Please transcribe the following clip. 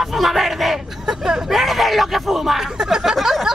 Fuma verde. Verde es lo que fuma.